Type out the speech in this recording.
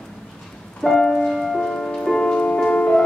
(no speech)